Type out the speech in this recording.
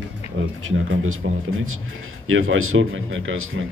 Չինական դեսպանատնից, եւ այսօր մենք ներկայացնում ենք։